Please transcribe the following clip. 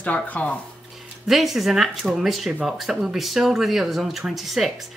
.com. This is an actual mystery box that will be sold with the others on the 26th.